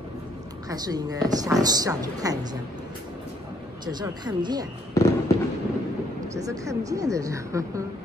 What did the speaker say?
还是应该下去看一下，在这儿看不见，在这看不见，在这。